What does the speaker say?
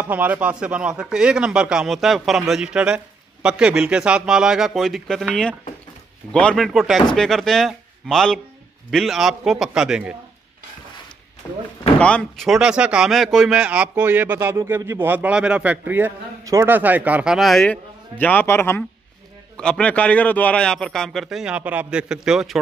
आप हमारे पास से बनवा सकते हैं। एक नंबर काम होता है, फर्म रजिस्टर्ड है, पक्के बिल के साथ माल आएगा, कोई दिक्कत नहीं है। गवर्नमेंट को टैक्स पे करते हैं, माल बिल आपको पक्का देंगे। काम छोटा सा काम है, कोई मैं आपको ये बता दूं कि जी बहुत बड़ा मेरा फैक्ट्री है, छोटा सा एक कारखाना है ये, जहां पर हम अपने कारीगरों द्वारा यहाँ पर काम करते हैं। यहाँ पर आप देख सकते हो।